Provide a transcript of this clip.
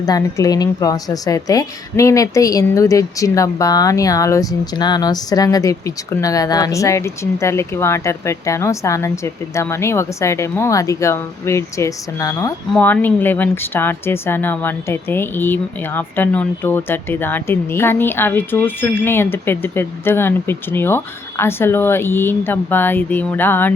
దాని cleaning process అయితే నేనైతే ఎందుకు తెచ్చిండబ్బా అని ఆలోచించిన, అనవసరంగా తెప్పించుకున్నా కదా అని. ఒక సైడ్ చింతల్లికి వాటర్ పెట్టాను స్నానం చేపిద్దామని, ఒక సైడ్ ఏమో అది వేడి చేస్తున్నాను. మార్నింగ్ 11కి స్టార్ట్ చేశాను ఆ వంట అయితే, ఈ ఆఫ్టర్నూన్ 2:30 దాటింది. కానీ అవి చూస్తుంటేనే ఎంత పెద్ద పెద్దగా అనిపించినాయో అసలు, ఏంటబ్బా ఇది దేవుడా.